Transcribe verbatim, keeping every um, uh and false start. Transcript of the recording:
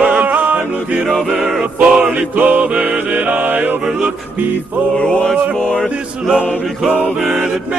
I'm looking over a four-leaf clover that I overlooked before. Once more, this lovely clover that.